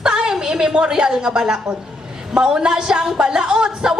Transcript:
Time immemorial nga balaod. Mauna siya ang balaod sa